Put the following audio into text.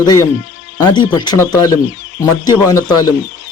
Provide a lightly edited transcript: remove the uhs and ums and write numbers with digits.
ഹൃദയം അതിഭക്ഷണത്താലും മദ്യപാനത്താലും.